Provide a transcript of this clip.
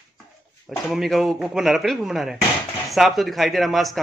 अच्छा मम्मी का वो बना रहा है, अप्रैल फूल बना रहा है। साफ तो दिखाई दे रहा मास्क।